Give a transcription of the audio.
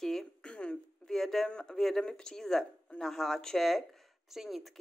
Vyjede mi příze na háček, 3 nitky.